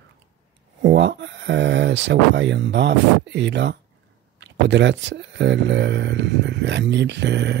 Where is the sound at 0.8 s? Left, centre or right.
Right.